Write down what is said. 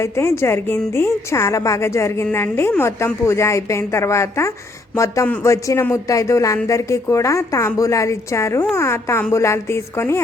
అయితే జరిగింది. చాలా బాగా జరిగిందండి. మొత్తం పూజ అయిపోయిన తర్వాత మొత్తం వచ్చిన ముత్తైదువులందరికీ కూడా తాంబూలాలు ఇచ్చారు. ఆ తాంబూలాలు తీసుకొని.